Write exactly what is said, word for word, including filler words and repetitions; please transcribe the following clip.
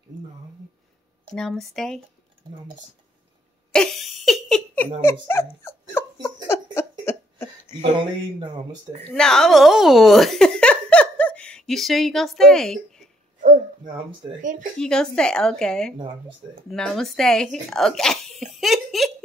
No. Namaste. Namaste. Namaste. You gonna leave? Namaste. No. You sure you gonna stay? Namaste. You gonna stay? Okay. Namaste. Namaste. Okay.